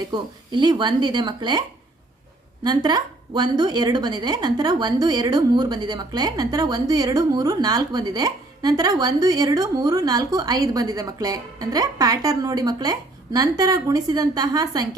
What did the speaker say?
ಇಲ್ಲಿ ಒಂದಿದೆ ಮಕ್ಕಳೇ, ನಂತರ 1 2 ಬಂದಿದೆ, ನಂತರ 1 2 3 ಬಂದಿದೆ ಮಕ್ಕಳೇ, ನಂತರ 1 2 3 4 ಬಂದಿದೆ, ನಂತರ 1 2 3 4 5 ಬಂದಿದೆ ಮಕ್ಕಳೇ. ಅಂದರೆ ಪ್ಯಾಟರ್ನ್ ನೋಡಿ ಮಕ್ಕಳೇ. ನಂತರ ಗುಣಿಸಿದಂತಹ ಸಂಖ್ಯೆ.